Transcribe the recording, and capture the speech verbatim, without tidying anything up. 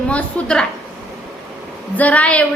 मग सुधरा जरा. एवढ.